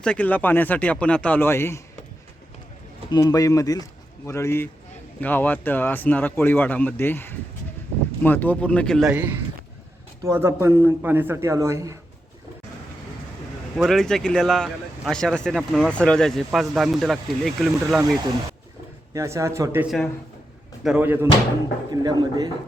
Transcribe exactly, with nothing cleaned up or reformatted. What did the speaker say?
चा किल्ला पाहण्यासाठी आपण आता आलो आहे. मुंबईमधील वरळी गावात असणारा कोळीवाडामध्ये महत्त्वपूर्ण किल्ला आहे, तो आज आपण पाहण्यासाठी आलो आहे. वरळीच्या किल्ल्याला अशा रस्त्याने आपल्याला सरळ जायचे, पाच दहा मिनटं लागतील, एक किलोमीटर लांब आहे इथून. या अशा छोट्याशा दरवाज्यातून आपण किल्ल्यामध्ये.